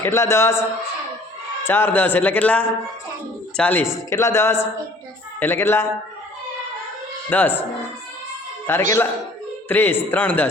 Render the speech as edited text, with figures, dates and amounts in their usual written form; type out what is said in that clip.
કેટલા 10? 4 10 એટલે કેટલા? 40. કેટલા 10 એટલે કેટલા? 10. તારે કેટલા? 30. 3 10.